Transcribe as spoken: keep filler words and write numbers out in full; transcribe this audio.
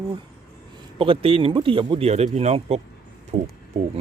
ปกตินี่บ่เดียวบ่เดียวได้พี่น้องปกผูกปลูก.